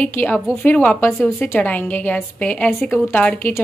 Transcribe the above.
कि अब वो फिर वापस से उसे चढ़ाएंगे गैस पे, ऐसे उतार के।